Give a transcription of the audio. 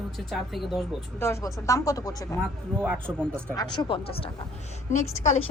হচ্ছে 4 থেকে 10 বছর। 10 বছর। দাম কত পড়ছে ভাই? মাত্র 850 টাকা। 850 টাকা। Next collection.